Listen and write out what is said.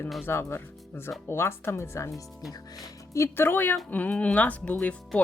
Динозавр з ластами замість ніг. І троє у нас були в